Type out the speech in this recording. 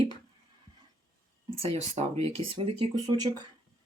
Це я оставлю якийсь великий кусочок.